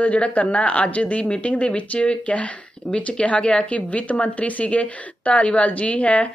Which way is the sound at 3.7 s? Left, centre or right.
Left.